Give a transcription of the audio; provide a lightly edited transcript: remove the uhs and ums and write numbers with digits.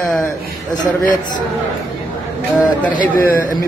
እስር ቤት ተርሒብ።